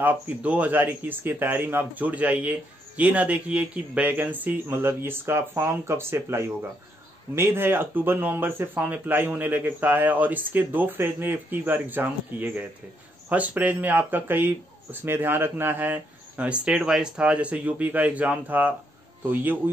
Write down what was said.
आपकी 2021 की तैयारी में आप जुड़ जाइए। ये ना देखिए कि वैकेंसी मतलब इसका फॉर्म कब से अप्लाई होगा। उम्मीद है अक्टूबर नवंबर से फॉर्म अप्लाई होने लगता है। और इसके दो फेज में एक ही बार एग्जाम किए गए थे। फर्स्ट फेज में आपका कई उसमें ध्यान रखना है, स्टेट वाइज था, जैसे यूपी का एग्जाम था तो ये।